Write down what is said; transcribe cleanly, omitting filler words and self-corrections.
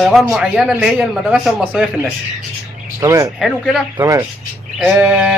طيران معينة اللي هي المدرسة المصرية في النشء. تمام. حلو كده؟ تمام.